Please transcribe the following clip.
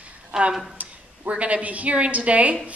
We're going to be hearing today